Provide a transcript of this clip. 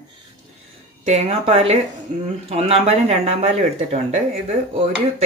തേങ്ങാപ്പാൽ ഒന്നാം പാലും രണ്ടാം പാലും എടുത്തിട്ടുണ്ട്. ഇത് ഒരു